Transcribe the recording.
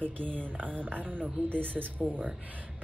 Again, I don't know who this is for.